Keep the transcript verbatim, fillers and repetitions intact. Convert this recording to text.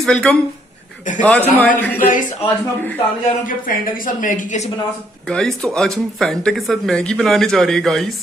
Welcome. आज हम आए गाइस, आज मैं आपको बताने जा रहा हूँ कि आप फैंटा के साथ मैगी कैसे बना सकते हैं। गाइस तो आज हम फैंटा के साथ मैगी बनाने जा रहे हैं गाइस।